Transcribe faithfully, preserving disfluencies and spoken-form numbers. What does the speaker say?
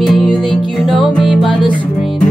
You think you know me by the screen.